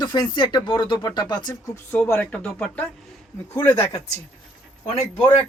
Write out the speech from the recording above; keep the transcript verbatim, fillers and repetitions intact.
Fancy একটা বড় দোপাট্টা পাচ্ছেন, খুব সোবার একটা দোপাট্টা। আমি খুলে দেখাচ্ছি, অনেক বড়।